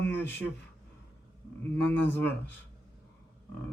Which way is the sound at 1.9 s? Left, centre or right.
Centre.